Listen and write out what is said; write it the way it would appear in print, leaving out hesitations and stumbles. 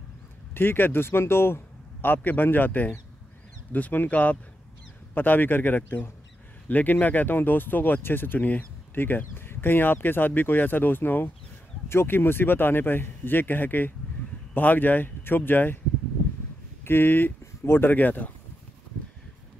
ठीक है, दुश्मन तो आपके बन जाते हैं, दुश्मन का आप पता भी करके रखते हो, लेकिन मैं कहता हूँ दोस्तों को अच्छे से चुनिए, ठीक है। कहीं आपके साथ भी कोई ऐसा दोस्त ना हो जो कि मुसीबत आने पर ये कह के भाग जाए, छुप जाए कि वो डर गया था।